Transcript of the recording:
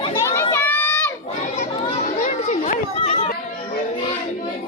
Dinosaur!